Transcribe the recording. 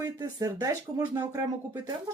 Сердечко можна окремо купити, а можна.